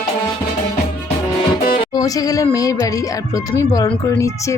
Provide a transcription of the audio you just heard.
পৌঁছে গেলাম মেয়ের বাড়ি, আর প্রথমেই বরণ করে নিচ্ছে।